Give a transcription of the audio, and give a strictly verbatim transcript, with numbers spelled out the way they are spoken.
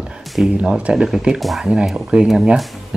thì nó sẽ được cái kết quả như này, ok anh em nhé.